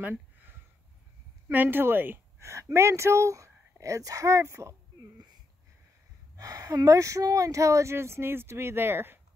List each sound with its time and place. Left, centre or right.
0.0 s a sound: right
1.5 s a woman's voice: right
6.3 s speech: right